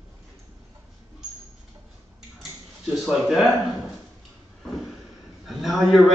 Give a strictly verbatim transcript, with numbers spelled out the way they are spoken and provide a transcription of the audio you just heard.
Just like that. And now you're ready.